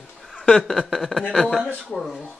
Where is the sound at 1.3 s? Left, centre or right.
Centre.